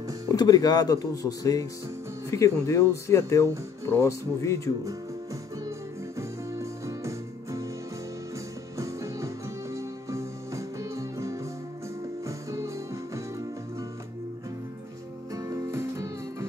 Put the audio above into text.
Muito obrigado a todos vocês. Fiquem com Deus e até o próximo vídeo.